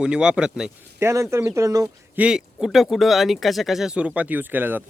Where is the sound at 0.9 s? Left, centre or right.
Right.